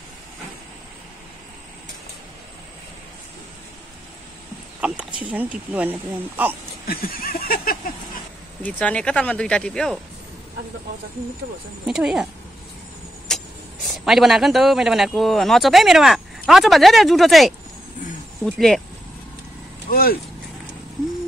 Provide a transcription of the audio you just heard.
कम्ता छिटो छ नि टिप्नु भन्ने। गीत चनेको तालमा दुईटा टिप्यो। मिठो भयो। मैले बनाएको नि त, मैले बनाएको। नचोप है मेरोमा, नचोप भन्छ त्यो जुठो चाहिँ भूतले।